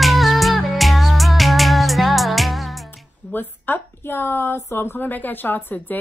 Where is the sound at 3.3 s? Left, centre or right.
Left.